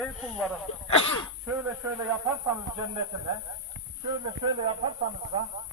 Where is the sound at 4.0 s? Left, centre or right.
Centre.